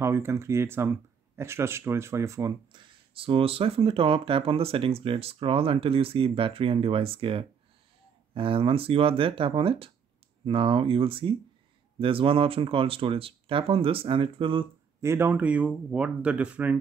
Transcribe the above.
How you can create some extra storage for your phone. So swipe from the top, tap on the settings grid, scroll until you see battery and device care. And once you are there, tap on it. Now you will see there's one option called storage. Tap on this and it will lay down to you what the different